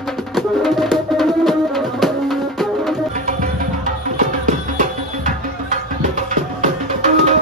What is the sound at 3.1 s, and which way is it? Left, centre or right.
Music, centre.